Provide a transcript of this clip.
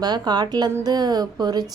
காட்டிலேருந்து பொறிச்சு.